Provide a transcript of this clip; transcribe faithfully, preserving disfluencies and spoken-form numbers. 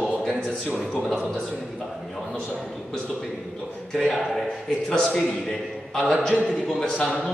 Organizzazioni come la Fondazione Di Vagno hanno saputo in questo periodo creare e trasferire alla gente di Conversano non